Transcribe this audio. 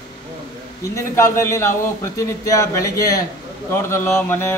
ಹಿಂದಿನ ಕಾಲದಲ್ಲಿ ನಾವು ಪ್ರತಿನಿತ್ಯ ಬೆಳಗ್ಗೆ ತೋಟದಲ್ಲೋ ಮನೆ.